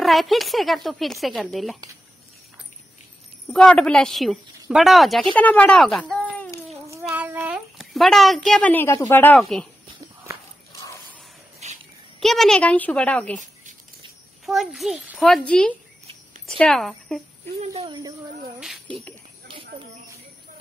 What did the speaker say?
रहा है, फिर से कर, तू फिर से कर दे ले। God bless you. बड़ा हो जा, कितना बड़ा होगा? बड़ा क्या बनेगा तू बड़ा होके? क्या बनेगा अंशु बड़ा होके? फौजी। फौजी। अच्छा ठीक है।